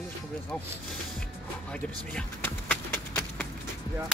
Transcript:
Ich probiere es auch. Hajde, bismillah. Ja.